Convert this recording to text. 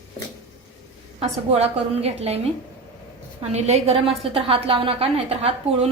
असं गोळा करून घेतलाय मी. आणि लई गरम असलं तर हात लावू नका, नाहीतर हात पोळून.